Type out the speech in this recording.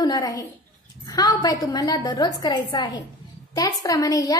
होणार आहे. हा उपाय तुम्हाला दररोज करायचा आहे. त्याचप्रमाणे या